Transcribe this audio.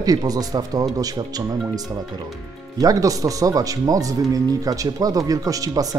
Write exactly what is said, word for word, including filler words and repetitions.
Lepiej pozostaw to doświadczonemu instalatorowi. Jak dostosować moc wymiennika ciepła do wielkości basenu?